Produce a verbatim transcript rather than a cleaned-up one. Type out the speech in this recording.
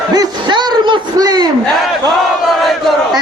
বিশ্বের মুসলিম।